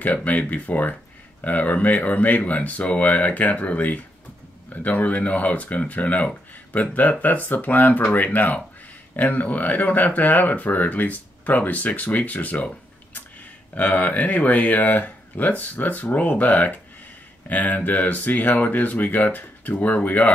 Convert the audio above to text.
Cup made before, or made one, so I don't really know how it's going to turn out. But that's the plan for right now, and I don't have to have it for at least probably 6 weeks or so. Anyway, let's roll back and see how it is we got to where we are.